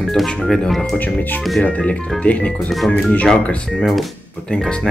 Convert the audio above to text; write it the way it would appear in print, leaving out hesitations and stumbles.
Sem točno vedel, da hočem iti študirat elektrotehniko, zato mi ni žal, ker sem imel potem kasneje.